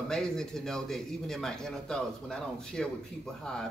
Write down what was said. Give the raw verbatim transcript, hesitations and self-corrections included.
Amazing to know that even in my inner thoughts, when I don't share with people how I